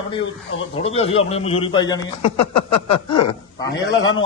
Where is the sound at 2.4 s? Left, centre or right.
Left.